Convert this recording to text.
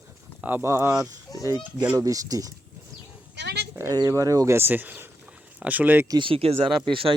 আবার এই গেল বৃষ্টি, এবারেও গেছে। আসলে কৃষিকে যারা পেশা।